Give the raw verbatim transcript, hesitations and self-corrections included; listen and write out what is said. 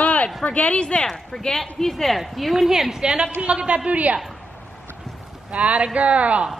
Good. Forget he's there. Forget he's there. It's you and him. Stand up tall, get that booty up. That a girl.